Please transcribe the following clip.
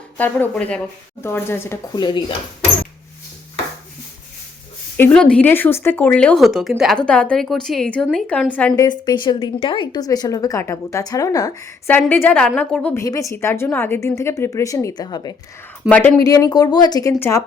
তারপরে ওপরে যাবো। দরজা যেটা খুলে দিলাম। এগুলো ধীরে সুস্থে করলেও হতো, কিন্তু এত তাড়াতাড়ি করছি এই জন্যেই, কারণ সানডে স্পেশাল দিনটা একটু স্পেশালভাবে কাটাবো। তাছাড়াও না, সানডে যা রান্না করব ভেবেছি তার জন্য আগের দিন থেকে প্রিপারেশন নিতে হবে। মাটন বিরিয়ানি করবো আর চিকেন চাপ।